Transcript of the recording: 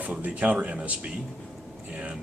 Of the counter MSB, and